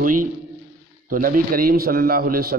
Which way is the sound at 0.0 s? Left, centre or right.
Right.